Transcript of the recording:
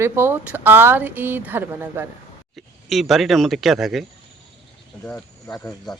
Report RE Dharmanagar. এই বাড়িটার মধ্যে কে থাকে? এটা রাকেশ দাস।